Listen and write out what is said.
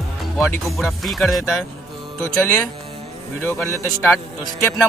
Body को पूरा free कर देता है। तो चलिए वीडियो कर लेते स्टार्ट। तो स्टेप नंबर